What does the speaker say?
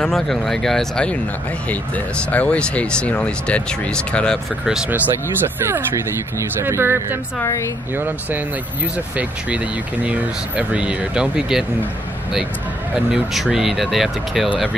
I'm not going to lie, guys, I do not, I hate this. I always hate seeing all these dead trees cut up for Christmas. Use a fake tree that you can use every year. I burped, I'm sorry. You know what I'm saying? Use a fake tree that you can use every year. Don't be getting a new tree that they have to kill every